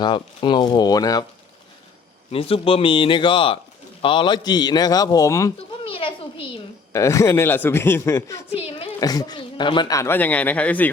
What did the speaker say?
ครับโอ้โหนะครับ นี่ซุปเปอร์มีนี่ก็อ๋อร้อยจีนะครับผม ซูเปอร์มีอะไรซูพีม เออนี่แหละซูพีม ซูพีมไม่ใช่ซูเปอร์มี มันอ่านว่ายังไงนะครับ FC.